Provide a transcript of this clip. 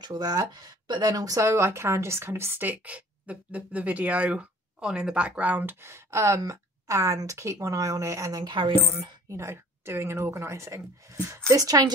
There, but then also I can just kind of stick the video on in the background and keep one eye on it and then carry on, you know, doing and organising. This changes.